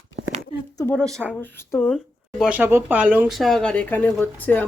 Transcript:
এত বড় সাহস তোর। বসাবো পালং শাক, আর এখানে হচ্ছে।